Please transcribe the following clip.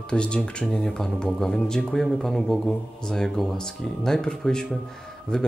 To jest dziękczynienie Panu Bogu, a więc dziękujemy Panu Bogu za Jego łaski. Najpierw powinniśmy wybrać.